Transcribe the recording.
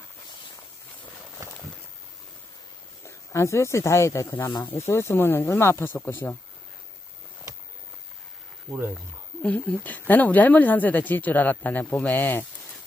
안 쏘였으니 다행이다, 그나마. 쏘였으면 얼마나 아팠을 것이요. 울어야지 뭐. 나는 우리 할머니 산소에다 지을 줄 알았다, 내 봄에.